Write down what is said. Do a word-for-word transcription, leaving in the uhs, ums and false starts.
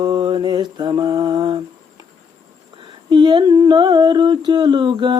నేస్తమా. ఎన్నో రుచులుగా.